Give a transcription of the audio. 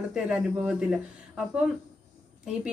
ഒരു അനുഭവത്തിൽ. അപ്പം ഈ